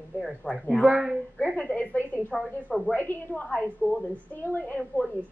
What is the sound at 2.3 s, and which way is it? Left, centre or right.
Speech, centre.